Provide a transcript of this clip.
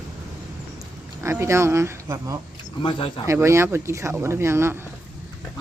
อ่ะพี่น้องอ่ะ แบบเนาะ เอามาใช้สาม ให้บ่ยาเพิ่นกินข้าวกันเด้อพี่น้องเนาะ